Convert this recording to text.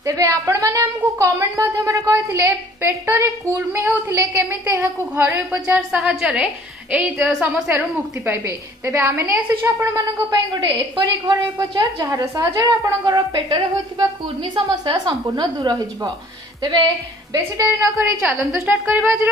ତେବେ ଆପଣମାନେ ଆମକୁ କମେଣ୍ଟ ମାଧ୍ୟମରେ କହିଥିଲେ, ପେଟରେ କୁର୍ମି ହେଉଥିଲେ କେମିତି ଏହାକୁ ଘରୋଇ ଉପଚାର ସାହାଯ୍ୟରେ ଏହି ସମସ୍ୟାରୁ ମୁକ୍ତି ପାଇବେ। ତେବେ ଆମେ ନେଇ ଆସିଛୁ ଆପଣମାନଙ୍କ ପାଇଁ ଗୋଟେ ଏପରି ଘରୋଇ ଉପଚାର, ଯାହାର ସାହାଯ୍ୟରେ ଆପଣଙ୍କର ପେଟରେ ହୋଇଥିବା କୁର୍ମି ସମସ୍ୟା ସମ୍ପୂର୍ଣ୍ଣ ଦୂର ହୋଇଯିବ। ତେବେ ବେଶୀ ଡେରି ନକରି ଚାଲନ୍ତୁ ଷ୍ଟାର୍ଟ କରିବା ଆଜିର।